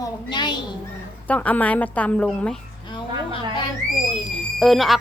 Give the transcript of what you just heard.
บักใหญ่ ต้องเอาไม้มาตำลงไหม เอาก้านกล้วยนี่ เออเนาะเอา